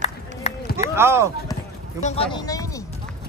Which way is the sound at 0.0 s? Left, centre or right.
Left.